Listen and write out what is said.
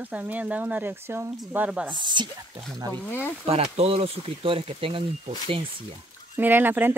También da una reacción bárbara. Sí, esto es una vida. Para todos los suscriptores que tengan impotencia. Mira en la frente.